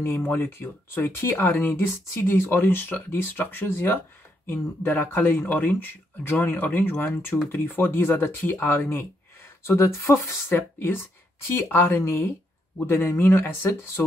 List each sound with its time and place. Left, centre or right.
0.0 s speech: left